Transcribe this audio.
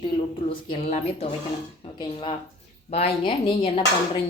லொட்டு லொஸ்க்கு எல்லாமே துவைக்கணும். ஓகேங்களா? பாய்ங்க. நீங்கள் என்ன பண்ணுறீங்க?